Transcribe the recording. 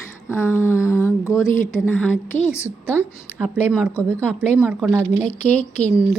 ಗೋಧಿ ಹಿಟ್ಟನ್ನು ಹಾಕಿ ಸುತ್ತ ಅಪ್ಲೈ ಮಾಡ್ಕೋಬೇಕು. ಅಪ್ಲೈ ಮಾಡ್ಕೊಂಡಾದ್ಮೇಲೆ ಕೇಕಿಂದು.